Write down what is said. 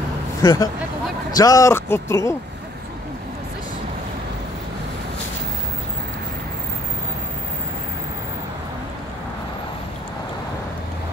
Жарық болып тұр ғой.